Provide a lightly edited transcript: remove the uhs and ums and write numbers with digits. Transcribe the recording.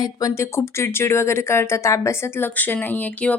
पण ते खूप चिडचिड वगैरे करतात, अभ्यासात लक्ष नाही आहे किंवा.